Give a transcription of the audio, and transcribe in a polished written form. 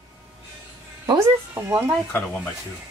What was this? A 1 by? Cut a 1 by 2.